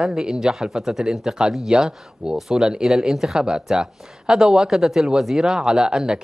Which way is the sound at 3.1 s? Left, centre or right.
Centre.